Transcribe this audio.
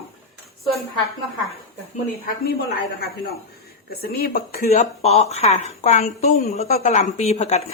ส่วนผักเนาะค่ะมื้อนี้ผักมีบ่หลายนะคะพี่น้องก็จะมีบักเขือเปราะค่ะ กวางตุ้งแล้วก็กะหล่ำปีผักกาด